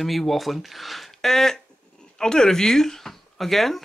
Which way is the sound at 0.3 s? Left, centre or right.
Centre.